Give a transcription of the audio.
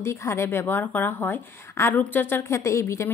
অধিক হারে ব্যবহার করা হয়। আর রূপচর্চার ক্ষেত্রে এই ভিটামিন।